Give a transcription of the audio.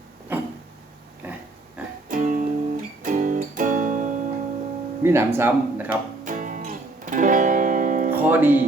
มีหนำซ้ำนะครับ คอดี